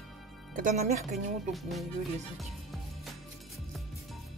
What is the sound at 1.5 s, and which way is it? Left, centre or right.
Music, centre.